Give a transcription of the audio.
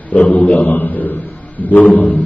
پربھو دا منتر، گر منتر۔